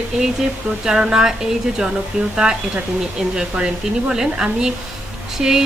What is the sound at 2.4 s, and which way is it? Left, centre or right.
Speech, right.